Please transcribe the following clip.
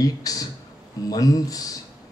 Weeks, months.